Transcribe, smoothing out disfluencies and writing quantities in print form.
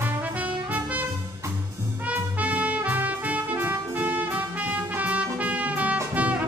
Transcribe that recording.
(no speech)